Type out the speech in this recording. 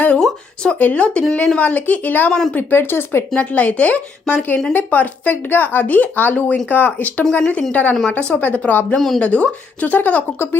So yellow తినలేని వాళ్ళకి ఇలా మనం ప్రిపేర్ చేసి పెట్టినట్లయితే మనకి ఏంటంటే పర్ఫెక్ట్గా అది వాళ్ళు ఇంకా ఇష్టంగానే తింటారనమాట. సో పెద్ద ప్రాబ్లం ఉండదు. చూసారు కదా, ఒక్కొక్క పీస్.